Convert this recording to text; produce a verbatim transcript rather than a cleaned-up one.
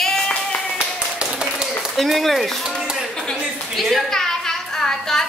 In English. If you guys have uh, got.